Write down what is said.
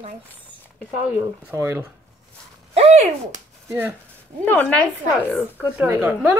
Nice. It's oil. It's oil. Ew! Yeah. No, nice oil. Good oil. No.